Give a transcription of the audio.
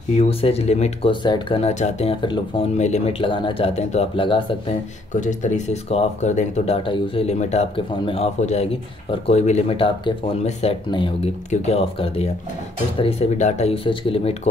Usage limit को set करना चाहते हैं या फिर फ़ोन में लिमिट लगाना चाहते हैं तो आप लगा सकते हैं। कुछ इस तरीके से इसको ऑफ़ कर देंगे तो data usage limit आपके फ़ोन में ऑफ़ हो जाएगी और कोई भी लिमिट आपके फ़ोन में सेट नहीं होगी क्योंकि ऑफ़ कर दिया। तो इस तरीके से भी डाटा यूसेज की लिमिट को।